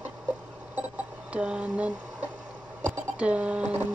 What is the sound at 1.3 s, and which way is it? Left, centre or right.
Speech, centre.